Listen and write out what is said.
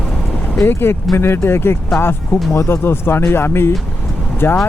एक एक मिनिट, एक एक तास खूप महत्त्वाचा असतो आणि आम्ही ज्या